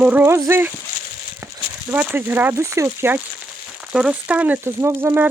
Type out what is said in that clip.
Морози 20 градусів, опять то розтане, то знов замерзне.